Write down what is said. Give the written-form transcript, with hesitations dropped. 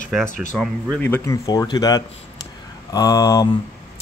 Faster. So I'm really looking forward to that.